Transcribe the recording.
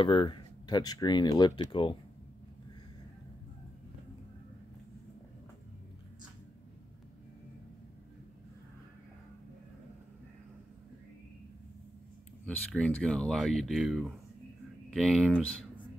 Touchscreen elliptical. This screen's going to allow you to do games.